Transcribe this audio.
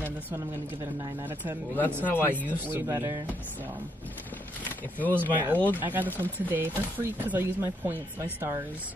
And this one I'm going to give it a 9 out of 10. Well, that's how I used to be. Better. So if it was my old, I got this one today for free because I used my points, my stars.